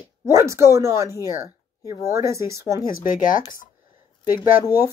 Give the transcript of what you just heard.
What's going on here? He roared as he swung his big axe. Big Bad Wolf